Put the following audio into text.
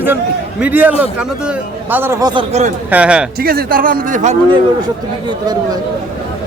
মিডিয়ার লোক, আপনি তো বাজারে প্রচার করেন। হ্যাঁ হ্যাঁ। ঠিক আছে, তারপর আপনি তো ফার্ম নিয়ে গরু 70 বিক্রি করতে পারবো ভাই।